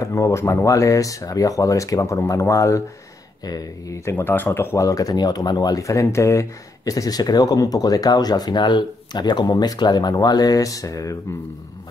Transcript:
Nuevos manuales, había jugadores que iban con un manual y te encontrabas con otro jugador que tenía otro manual diferente. Es decir, se creó como un poco de caos y al final había como mezcla de manuales.